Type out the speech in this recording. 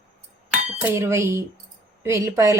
ఒక 20 వెల్లిపాయలు.